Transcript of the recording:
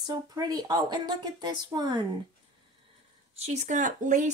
So pretty. Oh, and look at this one. She's got lace.